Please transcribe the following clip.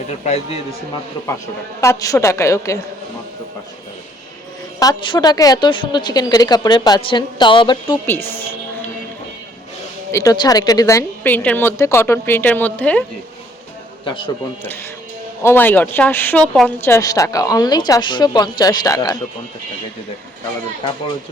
এটার প্রাইস দিয়ে দিচ্ছি মাত্র 500 টাকা। 500 টাকায়, ওকে। মাত্র 500 টাকা। 500 টাকায় এত সুন্দর চিকেন কারি কাপড়ে পাচ্ছেন, তাও আবার টু পিস। এটা হচ্ছে আরেকটা ডিজাইন প্রিন্টের মধ্যে, কটন প্রিন্টের মধ্যে। জি, 450। ও মাই গড, 450 টাকা, অনলি 450 টাকা। 450 টাকা। এই যে দেখেন কালারের কাপড় হচ্ছে।